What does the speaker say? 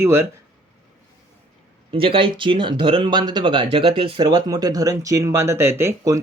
जे काही चीन धरण बांधत आहे बघा, जगातील सर्वात मोठे धरण चीन बांधत आहे ते कोणत्या?